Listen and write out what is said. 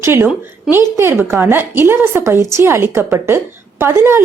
முற்றிலும் நீட் தேர்வுக்கான இலவச பயிற்சி அளிக்கப்பட்டு 14.